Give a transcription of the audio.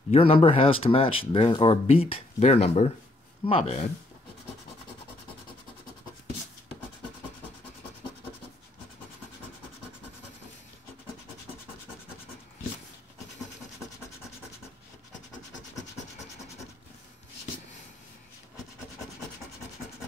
Your number has to match their, or beat their number. My bad.